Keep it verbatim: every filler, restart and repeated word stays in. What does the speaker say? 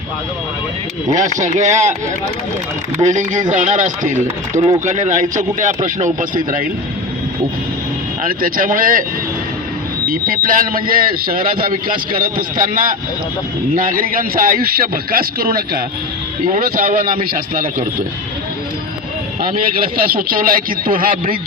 या सगळ्या बिल्डिंगी जाणार असतील तर लोकांनी राहायचं कुठे हा प्रश्न उपस्थित राहील. आणि त्याच्यामुळे डीपी प्लॅन म्हणजे शहराचा विकास करत असताना नागरिकांचं आयुष्य भकास करू नका, एवढंच आव्हान आम्ही शासनाला करतोय. आम्ही एक रस्ता सुचवला आहे की तो हा ब्रिज.